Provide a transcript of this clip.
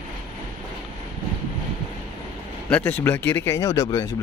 Lihat ya sebelah kiri kayaknya udah bro, yang sebelah.